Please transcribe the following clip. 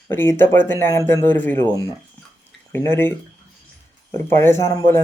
ഒരു ഈത്തപ്പഴത്തിന്റെ അങ്ങനത്തെ എന്തോ ഒരു ഫീൽ തോന്നുന്നു. പിന്നെ ഒരു പഴയ സാധനം പോലെ.